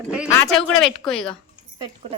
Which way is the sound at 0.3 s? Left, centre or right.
Centre.